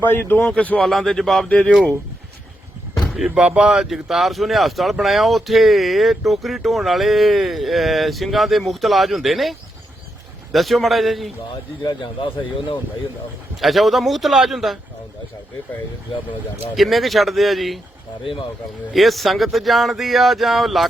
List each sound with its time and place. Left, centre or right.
0.0 s speech: left
0.4 s speech: left
0.8 s speech: centre
1.5 s speech: centre
2.9 s speech: centre
13.6 s speech: centre
16.7 s speech: centre
18.9 s speech: centre